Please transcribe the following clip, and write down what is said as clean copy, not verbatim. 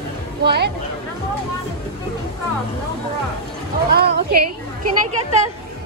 What? Number one is chicken sauce, no broth. Oh, okay. Can I get the...